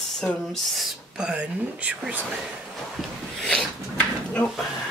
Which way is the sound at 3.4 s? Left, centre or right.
Centre.